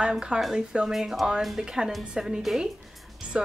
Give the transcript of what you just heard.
I'm currently filming on the Canon 70D, so